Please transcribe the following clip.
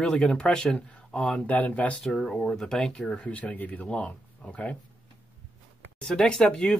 Really good impression on that investor or the banker who's going to give you the loan, okay? So next up, you've